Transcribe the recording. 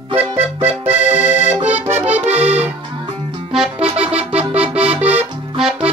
(no speech)